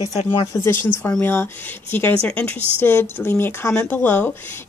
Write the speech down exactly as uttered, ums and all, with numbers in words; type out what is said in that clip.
I said, more Physicians Formula. If you guys are interested, leave me a comment below.